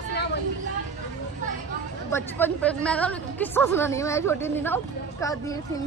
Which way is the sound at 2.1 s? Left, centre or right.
Centre.